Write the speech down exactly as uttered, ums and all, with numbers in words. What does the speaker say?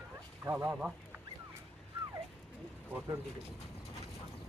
വാ വാ വാ, ഫോട്ടോ എടുത്തിട്ട്.